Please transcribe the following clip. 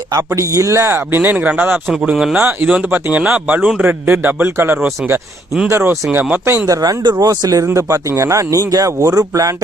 அப்படி இல்லை அப்படின்னா எனக்கு ரெண்டாவது ஆப்ஷன் கொடுங்கன்னா இது வந்து பார்த்தீங்கன்னா balloon red double colour ரோஸுங்க. இந்த ரோஸுங்க. மொத்தம் இந்த ரெண்டு ரோஸ்ல இருந்து பார்த்தீங்கன்னா நீங்கள் ஒரு பிளான்ட்.